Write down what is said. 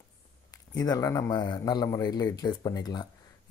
இதெல்லாம் நம்ம நல்ல முறையில் யூட்டிலைஸ் பண்ணிக்கலாம்.